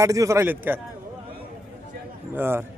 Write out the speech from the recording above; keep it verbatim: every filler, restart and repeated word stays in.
आठ दिवस राहिलेत काय? बर.